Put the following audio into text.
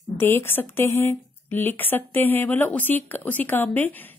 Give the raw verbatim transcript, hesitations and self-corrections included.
देख सकते हैं, लिख सकते हैं, मतलब उसी उसी काम में।